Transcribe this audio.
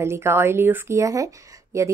का oil use किया है। यदि